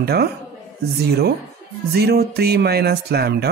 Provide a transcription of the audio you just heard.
0 0 3 minus lambda.